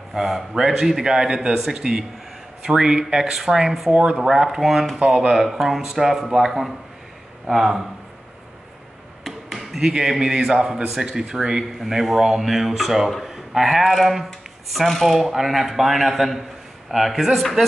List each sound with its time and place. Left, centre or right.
0.1 s speech: centre
3.9 s speech: right
4.5 s speech: centre
4.9 s speech: right
5.3 s speech: centre
9.2 s chop: centre
9.8 s speech: centre